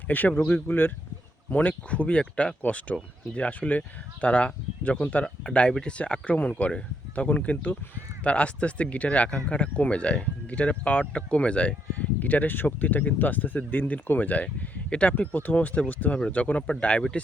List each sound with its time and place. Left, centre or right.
0.1 s speech: left
5.4 s speech: centre